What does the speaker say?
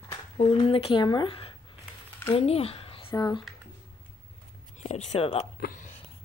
Holding the camera. And yeah, so yeah, just set it up.